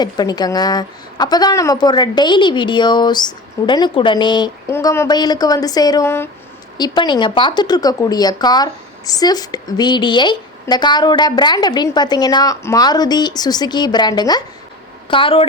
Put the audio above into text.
Set பண்ணிக்கோங்க. அப்போ தான் நம்ம போடுற டெய்லி வீடியோஸ் உடனுக்குடனே உங்கள் மொபைலுக்கு வந்து சேரும். இப்போ நீங்கள் பார்த்துட்ருக்கக்கூடிய கார் ஸ்விஃப்ட் VDI. இந்த காரோட பிராண்ட் அப்படின்னு பார்த்தீங்கன்னா மாருதி சுசுகி பிராண்டுங்க. காரோட